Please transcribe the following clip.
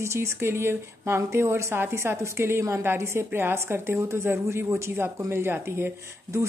चीज़ के लिए मांगते हो और साथ ही साथ उसके लिए ईमानदारी से प्रयास करते हो तो ज़रूर ही वो चीज़ आपको मिल जाती है।